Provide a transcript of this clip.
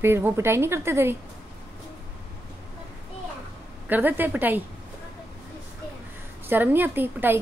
फिर वो पिटाई नहीं करते तेरी? कर देते हैं पिटाई? शर्म नहीं आती पिटाई?